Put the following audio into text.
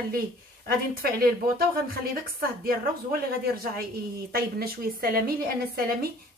غادي نطفي عليه البوطه وغنخلي داك الصهد ديال الروز هو اللي غادي يرجع يطيب لنا شوية السلامي، لأن السلامي.